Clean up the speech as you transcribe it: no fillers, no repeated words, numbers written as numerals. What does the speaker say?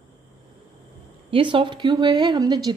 ये सॉफ्ट क्यों हुए हैं, हमने।